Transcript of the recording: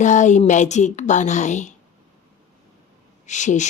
Magic বানায়। সে।